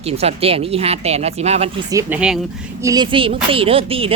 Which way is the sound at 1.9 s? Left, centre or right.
Centre.